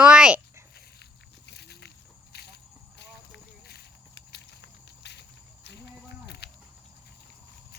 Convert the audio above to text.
น้อย